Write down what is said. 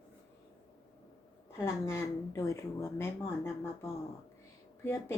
พลังงานโดยรวมแม่หมอนำมาบอก เพื่อเป็น